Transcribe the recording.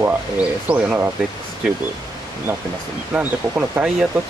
は、ソーヤのラテックスチューブになってます。なんで、ここのタイヤと